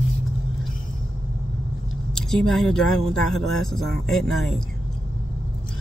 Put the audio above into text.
She be out here driving without her glasses on at night.